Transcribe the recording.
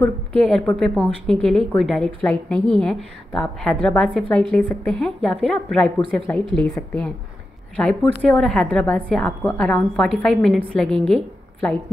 के एयरपोर्ट पे पहुंचने के लिए कोई डायरेक्ट फ़्लाइट नहीं है, तो आप हैदराबाद से फ़्लाइट ले सकते हैं या फिर आप रायपुर से फ़्लाइट ले सकते हैं। रायपुर से और हैदराबाद से आपको अराउंड 45 मिनट्स लगेंगे फ़्लाइट।